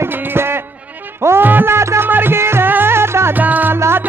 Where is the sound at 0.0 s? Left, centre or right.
Right.